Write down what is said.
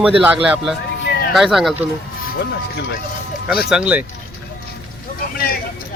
मध्ये लागलाय आपला, काय सांगाल तुम्ही? बोल ना शकील भाई, काय नाही, चांगलं आहे.